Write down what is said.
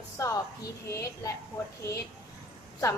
สอบ Pre-test และ Post-test สำ